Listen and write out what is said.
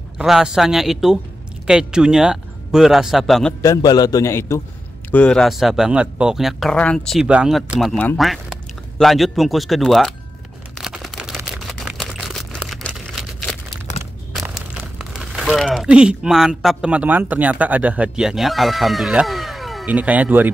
Rasanya itu kejunya berasa banget dan baladonya itu berasa banget. Pokoknya crunchy banget teman-teman. Lanjut bungkus kedua. Wih, mantap teman-teman, ternyata ada hadiahnya. Alhamdulillah. Ini kayaknya 2000.